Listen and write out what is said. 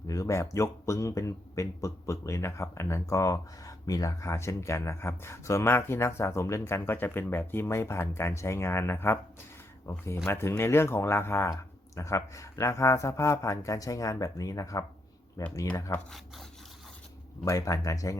หรือแบบยกปึ้งเป็นปึกๆเลยนะครับ อันนั้นก็มีราคาเช่นกันนะครับ ส่วนมากที่นักสะสมเล่นกันก็จะเป็นแบบที่ไม่ผ่านการใช้งานนะครับ โอเค มาถึงในเรื่องของราคานะครับ ราคาสภาพผ่านการใช้งานแบบนี้นะครับ แบบนี้นะครับ ใบผ่านการใช้